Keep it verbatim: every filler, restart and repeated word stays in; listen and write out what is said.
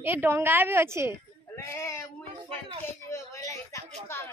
ଏ ଡଙ୍ଗା ବି ଅଛି।